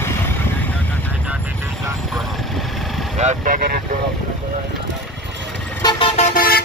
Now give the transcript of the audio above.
রাস্তাঘাটের।